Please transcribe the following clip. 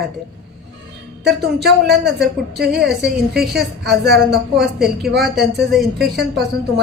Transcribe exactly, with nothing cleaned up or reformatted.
राहते. तर तुमच्या मुलांना जर कुठचेही असे इन्फेक्शियस आजार नको असतील किंवा त्यांचं जर इन्फेक्शनपासून तुम्हाला.